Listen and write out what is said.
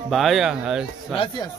Vaya, gracias.